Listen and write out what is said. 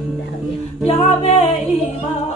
Yua bĕ ih ƀâo